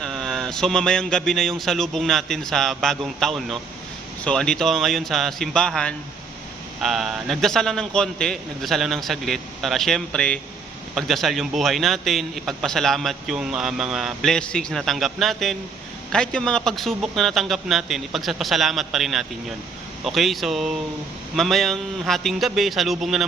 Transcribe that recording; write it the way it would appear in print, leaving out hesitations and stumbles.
So mamayang gabi na yung salubong natin sa bagong taon, no? So andito ako ngayon sa simbahan. Nagdasal lang ng konti, nagdasal lang ng saglit para syempre ipagdasal yung buhay natin, ipagpasalamat yung mga blessings na natanggap natin, kahit yung mga pagsubok na natanggap natin, ipagpasalamat pa rin natin yon. Okay, so mamayang hating gabi, salubong na.